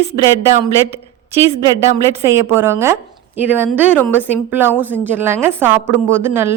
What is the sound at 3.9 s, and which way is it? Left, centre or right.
A woman's voice, centre.